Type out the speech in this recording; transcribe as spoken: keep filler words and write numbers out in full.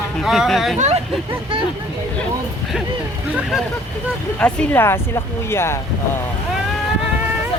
Ah, sila, sila kuya. Oh.